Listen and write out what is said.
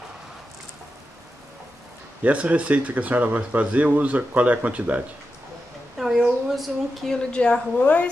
E essa receita que a senhora vai fazer usa qual é a quantidade? Então, eu uso 1 quilo de arroz.